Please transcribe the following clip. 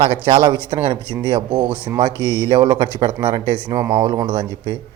నాకు చాలా విచిత్రంగా అనిపించింది. అబ్బో, ఒక సినిమాకి ఈ లెవెల్లో ఖర్చు పెడుతున్నారంటే సినిమా మామూలుగా ఉండదు అని చెప్పి.